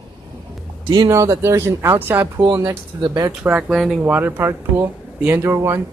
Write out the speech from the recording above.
Do you know that there's an outside pool next to the Beartrack Landing Water Park pool, the indoor one?